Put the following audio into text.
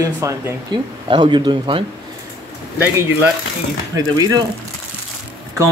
Doing fine, thank you. I hope you're doing fine. Like if you like the video.